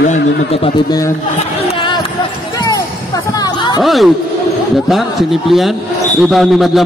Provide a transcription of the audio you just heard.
Yan, yung magkapatid na yan. Oy! The tank, siniplian. Rebound ni Madlang.